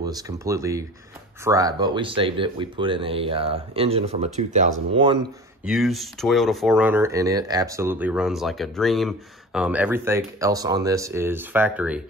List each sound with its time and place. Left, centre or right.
0.0 s speech: centre
5.7 s speech: centre